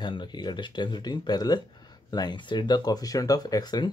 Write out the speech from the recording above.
ध्यान रखिएगा, distance between parallel lines. Set the coefficient of x and।